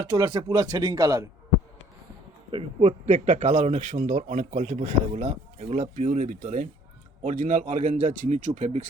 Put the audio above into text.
চলে আসছে পুরো শেডিং কালার। প্রত্যেকটা কালার অনেক সুন্দর, অনেক কোয়ালিটিফুল শাড়িগুলা। এগুলা পিওরের ভিতরে অরিজিনাল অর্গানজা জিমিচু fabrics.